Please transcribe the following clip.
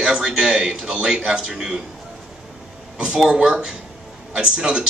Every day into the late afternoon. Before work, I'd sit on the